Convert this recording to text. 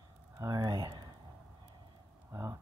All right. Well,